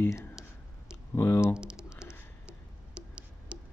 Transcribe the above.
Will.